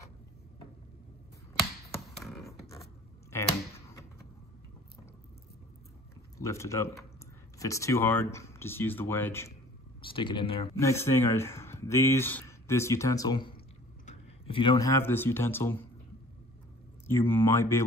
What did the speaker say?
And lift it up. If it's too hard, just use the wedge, stick it in there. Next thing are these, this utensil. If you don't have this utensil, you might be able